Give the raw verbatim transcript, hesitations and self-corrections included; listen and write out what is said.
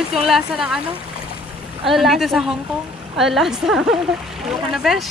Yung lasa ng ano? Ano Nandito sa Hong Kong. Ano lasa? Ayoko na, besh.